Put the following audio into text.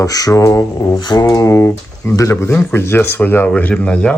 Що біля будинку є своя вигрібна яма.